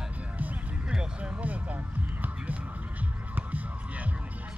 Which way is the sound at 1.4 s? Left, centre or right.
Right.